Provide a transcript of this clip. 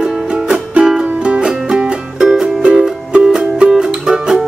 (no speech)